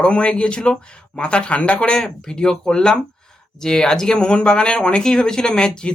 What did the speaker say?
গরম হয়ে গিয়েছিল, মাথা ঠান্ডা করে ভিডিও করলাম যে আজকে মোহনবাগানের অনেকেই ভেবেছিল ম্যাচ।